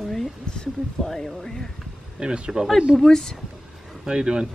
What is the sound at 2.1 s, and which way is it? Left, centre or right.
Speech, right.